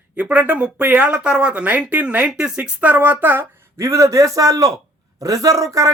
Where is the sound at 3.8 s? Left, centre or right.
Right.